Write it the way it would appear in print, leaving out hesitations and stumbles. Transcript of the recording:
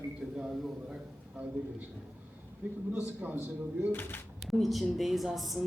Bir tedavi olarak kayda geçti. Peki bu nasıl kanser oluyor? İçindeyiz aslında.